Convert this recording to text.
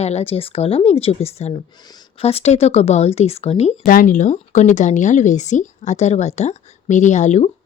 ఎలా చేసుకోవాలో మీకు చూపిస్తాను. ఫస్ట్ అయితే ఒక బౌల్ తీసుకొని దానిలో కొన్ని ధనియాలు వేసి, ఆ తర్వాత మిరియాలు,